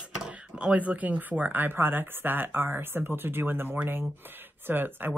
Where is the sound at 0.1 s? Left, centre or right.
Centre.